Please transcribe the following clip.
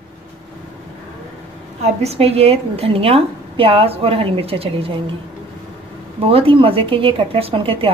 अब इसमें ये धनिया, प्याज और हरी मिर्चें चली जाएंगी। बहुत ही मज़े के ये कटलेट्स बनके तैयार।